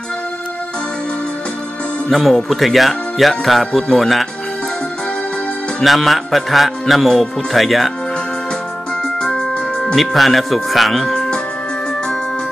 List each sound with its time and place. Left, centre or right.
2.0 s speech: centre
5.8 s speech: centre
9.0 s music: centre
9.9 s speech: centre
11.1 s music: centre